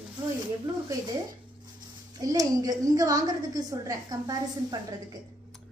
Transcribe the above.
எவ்வளோ எவ்வளோ இருக்கும் இது? இல்லை, இங்கே வாங்குறதுக்கு சொல்கிறேன், கம்பேரிசன் பண்ணுறதுக்கு.